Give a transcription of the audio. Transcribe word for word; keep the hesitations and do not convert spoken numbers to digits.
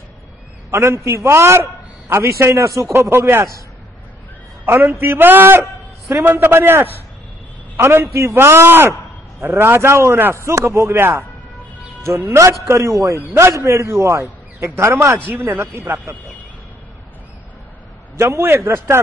અનંતી વાર આ વિષયના સુખો ભોગવ્યા, અનંતી વાર શ્રીમંત બન્યા, અનંતી વાર રાજાઓના સુખ ભોગવ્યા. જો ન જ કર્યું હોય, ન જ મેળવ્યું હોય, એક ધર્મા જીવને નથી પ્રાપ્ત થયો. જંબુ એક દ્રષ્ટા.